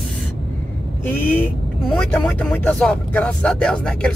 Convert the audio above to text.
E muitas, muitas, muitas obras. Graças a Deus, né? Que ele